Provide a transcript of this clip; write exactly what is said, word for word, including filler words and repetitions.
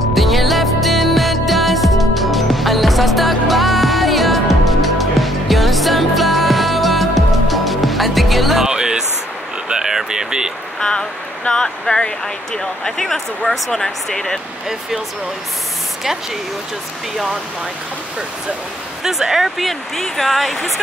Then you're left in the dust, unless I stuck by you. You're a sunflower. I think you look. How is the Airbnb? Um, not very ideal. I think that's the worst one I've stayed in. It feels really sketchy, which is beyond my comfort zone. This Airbnb guy, he's got